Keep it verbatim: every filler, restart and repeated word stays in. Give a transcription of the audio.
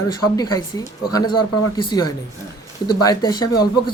আমি সবটি খাইছি, ওখানে যাওয়ার পর আমার কিছুই হয়নি, কিন্তু বাড়িতে এসে আমি অল্প কিছু।